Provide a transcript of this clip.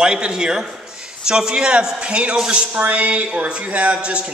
Wipe it here. So if you have paint overspray or if you have just